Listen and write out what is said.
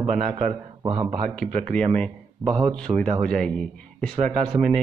बनाकर वहाँ भाग की प्रक्रिया में बहुत सुविधा हो जाएगी। इस प्रकार से मैंने।